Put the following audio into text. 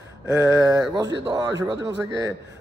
Eu gosto de Dodge, eu gosto de não sei o quê.